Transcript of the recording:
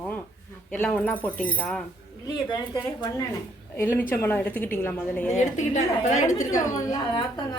எல்லாம் ஒன்றா போட்டிங்களா? இல்லையே, தனித்தனியாக பண்ணேனே. எலுமிச்சம்பழம் எடுத்துக்கிட்டீங்களா முதலையே? எடுத்துக்கிட்டாங்க, அப்பதான் எடுத்துருக்காங்க. நாத்தங்காய்.